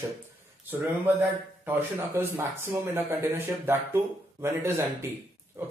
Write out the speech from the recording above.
So remember that torsion occurs maximum in a container ship, that too when it is empty.